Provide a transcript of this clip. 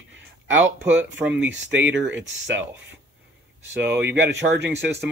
Output from the stator itself. So you've got a charging system.